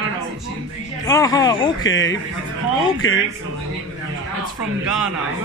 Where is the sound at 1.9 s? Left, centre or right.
Left.